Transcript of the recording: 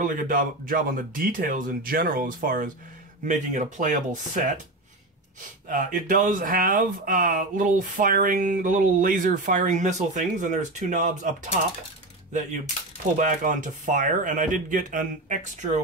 Really good job on the details in general as far as making it a playable set. It does have the little laser firing missile things, and there's two knobs up top that you pull back onto fire. And I did get an extra